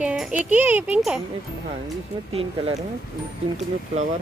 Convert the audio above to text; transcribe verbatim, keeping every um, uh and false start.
एक ही है, ये पिंक है। एक, हाँ, इसमें तीन कलर हैं, पिंक में फ्लावर।